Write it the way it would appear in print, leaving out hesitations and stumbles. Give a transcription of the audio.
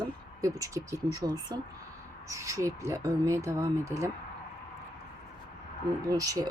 1,5 ip gitmiş olsun. Şu iple örmeye devam edelim. Bu şey.